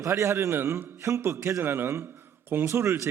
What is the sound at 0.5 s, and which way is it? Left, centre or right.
Speech, right.